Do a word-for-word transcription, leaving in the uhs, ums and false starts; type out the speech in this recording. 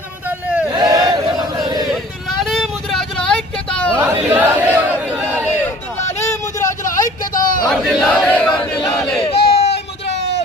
వర్ధిల్లాలి ముదిరాజుల ఐక్యత, వర్ధిల్లాలి ముదిరాజుల ఐక్యత. జై ముదిరాజ్.